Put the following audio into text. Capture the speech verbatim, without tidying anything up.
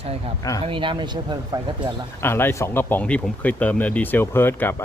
ใช่ครับ อ่า ถ้ามีน้ำในเชื้อเพลิงไฟก็เตือนละ อ่าไล่สองกระป๋องที่ผมเคยเติมเนี่ย Diesel Purge กับ